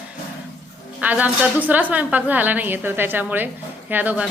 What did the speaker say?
आज आमचा दुसरा स्वयंपाक झाला नाहीये, तर त्याच्यामुळे ह्या दोघांना.